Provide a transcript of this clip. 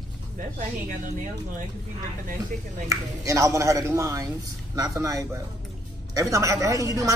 That's why he ain't got no nails on, because he ripping that chicken like that. And I wanted her to do mine. Not tonight, but every time I ask her, hey, can you do my